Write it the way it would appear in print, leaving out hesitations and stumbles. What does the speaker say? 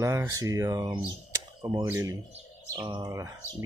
La, se, kòman yo rele li?